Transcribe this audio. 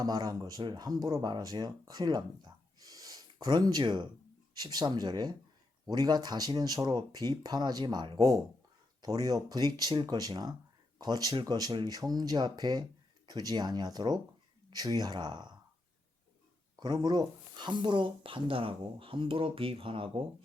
말한 것을 함부로 말하세요. 큰일 납니다. 그런즉 13절에 우리가 다시는 서로 비판하지 말고 도리어 부딪힐 것이나 거칠 것을 형제 앞에 두지 아니하도록 주의하라. 그러므로 함부로 판단하고 함부로 비판하고.